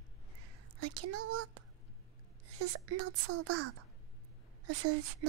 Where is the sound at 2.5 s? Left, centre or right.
Right.